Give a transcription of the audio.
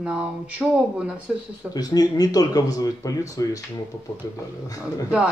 На учебу, на все-все-все. То есть не только вызвать полицию, если мы по попе дали. Да.